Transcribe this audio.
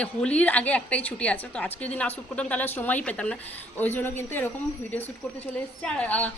হোলির আগে একটাই ছুটি আছে, তো আজকে যদি না শ্যুট করতাম তাহলে আর সময়ই পেতাম না, ওই জন্য কিন্তু এরকম ভিডিও শ্যুট করতে চলে এসেছে। আর